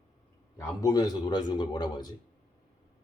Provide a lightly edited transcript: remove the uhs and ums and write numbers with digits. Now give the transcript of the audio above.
안 보면서 놀아주는 걸 뭐라고 하지?